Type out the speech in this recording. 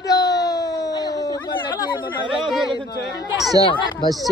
بس.